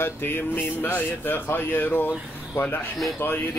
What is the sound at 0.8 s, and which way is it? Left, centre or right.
Speech, left.